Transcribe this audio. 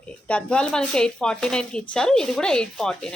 గద్వాల్ మనకి 849కి ఇచ్చారు. ఇది కూడా 849.